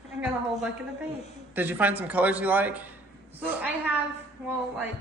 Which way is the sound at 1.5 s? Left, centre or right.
Centre.